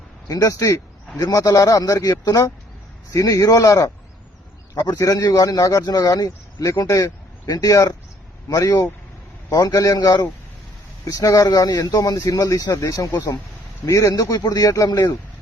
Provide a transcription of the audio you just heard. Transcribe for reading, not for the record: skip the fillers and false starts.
Industry నిర్మాతలారా, అందరికీ చెప్తున్నా, సినీ హీరోలారా, అప్పుడు చిరంజీవి గాని, నాగార్జున గాని, లేకుంటే ఎన్టీఆర్ మరియు పవన్ కళ్యాణ్ గారు, కృష్ణ గారు గాని ఎంతో మంది సినిమాలు తీసినారు దేశం కోసం. మీరు ఎందుకు ఇప్పుడు తీయట్లం లేదు?